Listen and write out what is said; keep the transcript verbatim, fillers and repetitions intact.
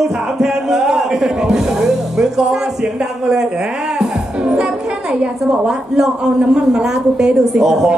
ถามแทนมือกลอง มือกลองมาเสียงดังมาเลยแหม แซ่บแค่ไหนอยากจะบอกว่าลองเอาน้ำมันมาราดปูเป้ดูสิ โอ้โห